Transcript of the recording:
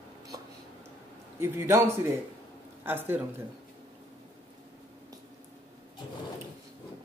If you don't see that, I still don't care.